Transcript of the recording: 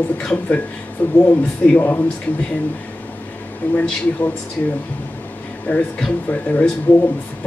The comfort, the warmth that your arms can pin. And when she holds too, there is comfort, there is warmth.